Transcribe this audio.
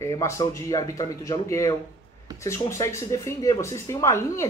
Uma ação de arbitramento de aluguel. Vocês conseguem se defender, vocês têm uma linha